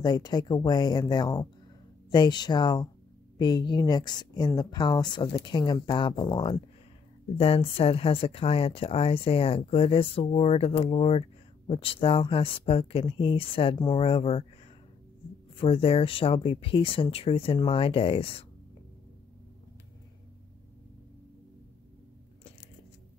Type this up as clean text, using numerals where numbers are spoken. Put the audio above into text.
They take away, and they shall be eunuchs in the palace of the king of Babylon. Then said Hezekiah to Isaiah, Good is the word of the Lord which thou hast spoken. He said moreover, For there shall be peace and truth in my days.